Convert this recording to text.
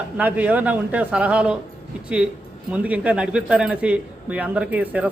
నాకు ఏమైనా ఉంటే సలహాలు ఇచ్చి ముందుకు ఇంకా నడిపిస్తారనేసి మీ అందరికీ శిరస్సు.